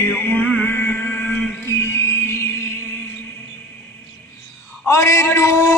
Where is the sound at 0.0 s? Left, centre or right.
Left.